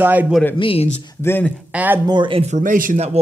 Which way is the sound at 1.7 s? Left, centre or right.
Right.